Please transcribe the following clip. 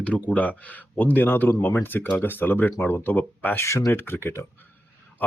ಇದ್ರೂ ಕೂಡ ಒಂದೇನಾದರೂ ಒಂದು ಮೊಮೆಂಟ್ ಸಿಕ್ಕಾಗ ಸೆಲೆಬ್ರೇಟ್ ಮಾಡುವಂಥ ಒಬ್ಬ ಪ್ಯಾಷನೇಟ್ ಕ್ರಿಕೆಟರ್.